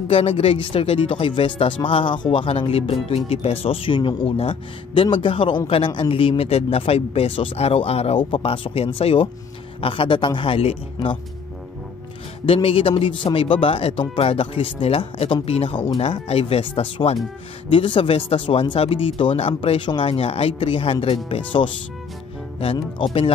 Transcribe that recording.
Nag-register ka dito kay Vestas, makakakuha ka ng libreng 20 pesos, yun yung una. Then magkakaroon ka ng unlimited na 5 pesos araw-araw, papasok yan sa'yo kada tanghali, no? Then makikita mo dito sa may baba, itong product list nila, itong pinakauna ay Vestas 1. Dito sa Vestas 1, sabi dito na ang presyo nga niya ay 300 pesos. Yan, open lang.